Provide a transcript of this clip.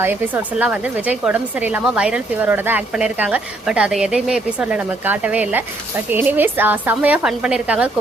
Episodes எல்லாம் வந்து விஜய் உடம்பு சரியில்லாம வைரல் ஃபீவரோட தான் ஆக்ட் பண்ணியிருக்காங்க. பட் அதை எதையுமே எபிசோட்ல நம்ம காட்டவே இல்லை. பட் எனிவேஸ் செம்மையா ஃபன் பண்ணியிருக்காங்க.